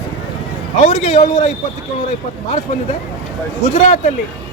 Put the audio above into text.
ಅವರಿಗೆ 720ಕ್ಕೆ 720 ಮಾರ್ಕ್ಸ್ ಬಂದಿದೆ. ಗುಜರಾತಲ್ಲಿ.